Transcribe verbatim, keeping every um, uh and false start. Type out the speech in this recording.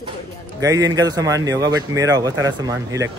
Guys इनका तो सामान नहीं होगा, बट मेरा होगा सारा सामान। इलेक्ट्रॉनिक।